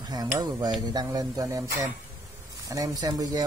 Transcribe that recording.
Hàng mới vừa về thì đăng lên cho anh em xem. Anh em xem video.